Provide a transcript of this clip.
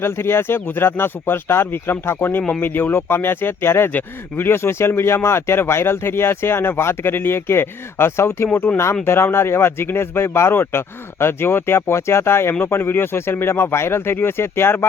થઈ રહ્યા છે. ગુજરાતના સુપરસ્ટાર વિક્રમ ઠાકોરની મમ્મી દેવલોક પામ્યા છે, ત્યારે જ વિડીયો સોશિયલ મીડિયામાં અત્યારે વાયરલ થઈ રહ્યા છે. અને વાત કરી લઈએ કે સૌથી મોટું નામ ધરાવનાર એવા જિગ્નેશભાઈ બારોટ જેઓ ત્યાં પહોંચ્યા હતા, એમનો પણ વિડીયો સોશિયલ મીડિયામાં વાયરલ થઈ રહ્યો છે. ત્યારબાદ.